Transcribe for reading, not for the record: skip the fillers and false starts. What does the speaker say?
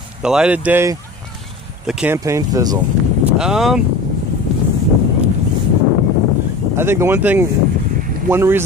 The light of day, the campaign fizzle. I think the one reason.